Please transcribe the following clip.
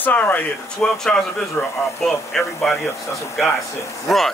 Sign right here, the 12 tribes of Israel are above everybody else. That's what God says. Right.